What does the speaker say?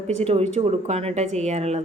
തിളപ്പിച്ചിട്ട് ഒഴിച്ചു കൊടുക്കുകയാണ് കേട്ടോ ചെയ്യാറുള്ളത്.